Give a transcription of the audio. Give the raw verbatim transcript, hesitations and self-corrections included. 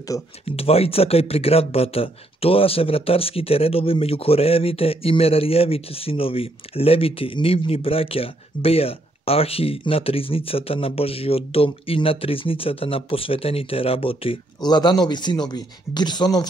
Двајца кај приградбата. Тоа се вратарските редови меѓу Кореевите и Мерариевите синови. Левити, нивни браќа, беа Ахи над ризницата на Божјиот дом и над ризницата на посветените работи. Ладанови синови, Гирсонов.